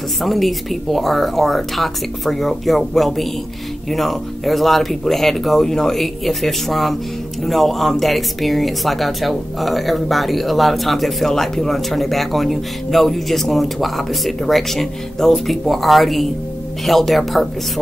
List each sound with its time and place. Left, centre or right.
0.2 s speech: centre